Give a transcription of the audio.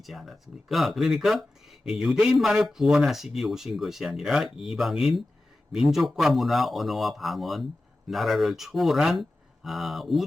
않았습니까? 그러니까 유대인만을 구원하시기 오신 것이 아니라 이방인, 민족과 문화, 언어와 방언, 나라를 초월한.